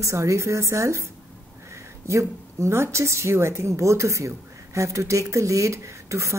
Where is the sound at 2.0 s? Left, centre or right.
Right.